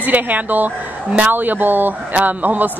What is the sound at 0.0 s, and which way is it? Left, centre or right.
A woman's voice, right.